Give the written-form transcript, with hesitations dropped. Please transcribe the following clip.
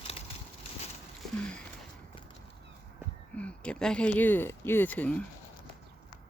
เก็บได้แค่ยื้อถึง